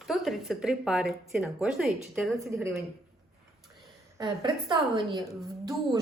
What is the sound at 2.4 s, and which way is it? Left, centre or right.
Speech, centre.